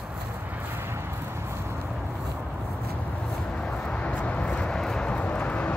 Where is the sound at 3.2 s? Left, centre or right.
Centre.